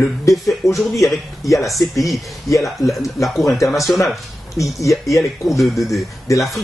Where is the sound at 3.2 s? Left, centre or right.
Centre.